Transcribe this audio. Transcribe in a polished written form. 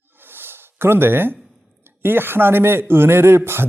그런데 이 하나님의 은혜를